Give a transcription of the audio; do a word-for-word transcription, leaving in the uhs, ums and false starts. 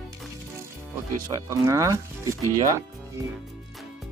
Oh, disuwek tengah, dibiak.